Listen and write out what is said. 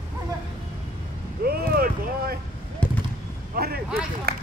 Good boy.